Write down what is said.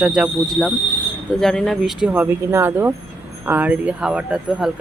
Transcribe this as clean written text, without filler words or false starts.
যা বুঝলাম। তো জানি না বৃষ্টি হবে কি না আদৌ। আর এদিকে হাওয়াটা তো হালকা।